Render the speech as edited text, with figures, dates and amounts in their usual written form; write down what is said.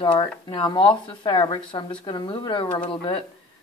Dart. Now I'm off the fabric, so I'm just going to move it over a little bit.